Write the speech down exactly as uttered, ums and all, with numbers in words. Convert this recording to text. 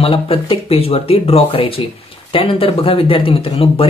तुम्हाला प्रत्येक पेजवरती ड्रॉ करायची. त्यानंतर बघा विद्यार्थी मित्रांनो.